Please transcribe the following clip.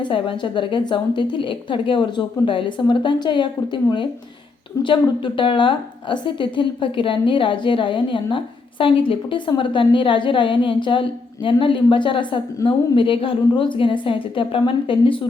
साहेबांच्या दर्ग्यात जाऊन तेथील एक थडग्यावर झोपून राहिले. समर्थांच्या या कृतीमुळे तुमचा मृत्यू टळला असे तेथील फकीरांनी राजे रायन यांना सांगितले. पुढे समर्थांनी राजे रायन यांना लिंबाच्या रसात 9 मिरे घालून रोज घेण्यास सांगितले. त्याप्रमाणे त्यांनी सुरू.